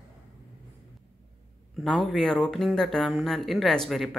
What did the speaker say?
Now we are opening the terminal in Raspberry Pi.